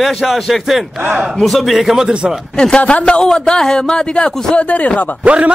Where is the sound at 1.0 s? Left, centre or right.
Right.